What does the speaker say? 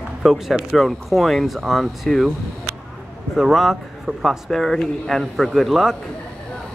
Folks have thrown coins onto the rock for prosperity and for good luck.